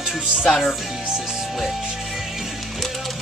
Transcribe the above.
Two centerpieces switched.